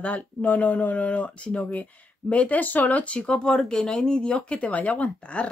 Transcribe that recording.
Tal. No, no, no, no, no, sino que vete solo, chico, porque no hay ni Dios que te vaya a aguantar.